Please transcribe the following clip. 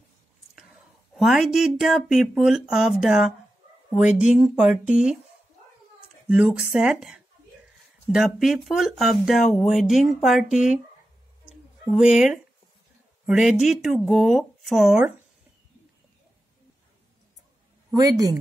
Why did the people of the wedding party look sad? The people of the wedding party were ready to go for wedding.